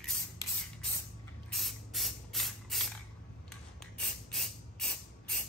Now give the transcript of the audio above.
(no speech)